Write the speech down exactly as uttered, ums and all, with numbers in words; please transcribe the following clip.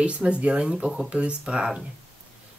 Jsme sdělení pochopili správně.